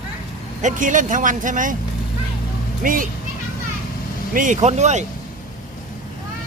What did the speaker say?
เห็นขี่เล่นทั้งวันใช่ไหม มีอีกคนด้วย